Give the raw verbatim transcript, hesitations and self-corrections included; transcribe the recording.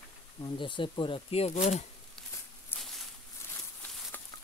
Vamos descer por aqui agora.